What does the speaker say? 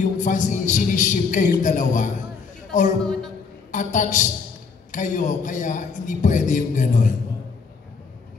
Yung fans, siniship kayong dalawa? Or attached kayo, kaya hindi pwede yung gano'n?